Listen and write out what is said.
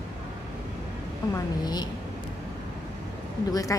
ประมาณนี้ ดูใกล้ๆ